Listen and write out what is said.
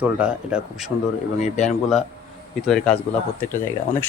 এটা খুব সুন্দর এবং এই ব্যান্ডগুলা ভিতরের কাজগুলা প্রত্যেকটা জায়গায় অনেক।